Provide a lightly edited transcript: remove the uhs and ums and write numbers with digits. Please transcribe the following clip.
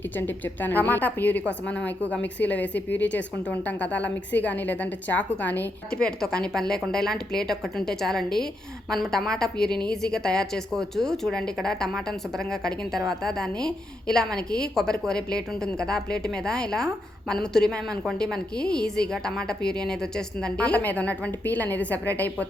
Kitchen tip చెప్తాను. టమాటా puree కోసం మనం ఎక్కువగా మిక్సీలో వేసి ప్యూరీ చేసుకుంటూ ఉంటాం కదా. అలా మిక్సీ కానీ లేదంటే చాకు కానీ కత్తిపేటతో కానీ పని లేకుండా ఇలాంటి ప్లేట్ ఒక్కటి ఉంటే చాలండి, మనం టమాటా ప్యూరీని ఈజీగా తయారు చేసుకోవచ్చు. చూడండి, ఇక్కడ టమాటాను శుభ్రంగా కడిగిన తర్వాత దాన్ని ఇలా మనకి కొబ్బరి కోరే ప్లేట్ ఉంటుంది కదా, ఆ ప్లేట్ మీద ఇలా మనము తురిమామనుకోండి, మనకి ఈజీగా టమాటా ప్యూరీ అనేది వచ్చేస్తుందండి. టమాటా మీద ఉన్నటువంటి పీల్ అనేది సెపరేట్ అయిపోతుంది.